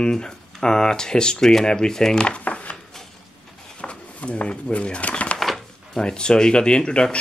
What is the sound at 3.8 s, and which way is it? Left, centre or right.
Bird, left.